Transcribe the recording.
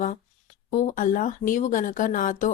ఓ అల్లాహ్, నీవు గనక నాతో